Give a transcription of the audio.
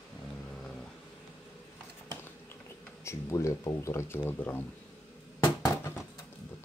Тут чуть более 1,5 килограмм. Вот.